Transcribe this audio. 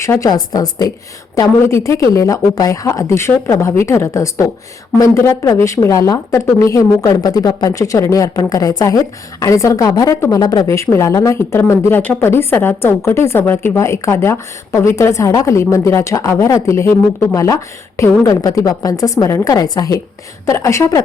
जास्त असते, त्यामुळे तिथे केलेला उपाय हा अतिशय प्रभावी ठरत असतो. मंदिरात प्रवेश मिळाला तर तुम्ही हे मूग गणपती बाप्पांच्या चरणी अर्पण करायचं आहेत आणि जर गाभाऱ्यात तुम्हाला प्रवेश मिळाला नाही तर मंदिराच्या परिसरात चौकटीजवळ किंवा एखाद्या पवित्र झाडाखाली मंदिराच्या आवारातील हे मूग तुम्हाला ठेवून गणपती बाप्पांचं स्मरण करायचं आहे. तर अशा प्रकारे.